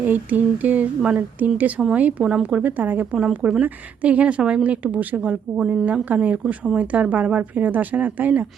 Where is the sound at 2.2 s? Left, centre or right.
Centre.